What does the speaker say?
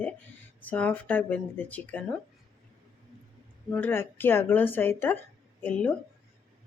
ಸಾಫ್ಟಾಗಿ ಬೆಂದಿದೆ ಚಿಕನು. ನೋಡಿರಿ, ಅಕ್ಕಿ ಅಗಳು ಸಹಿತ ಎಲ್ಲೂ.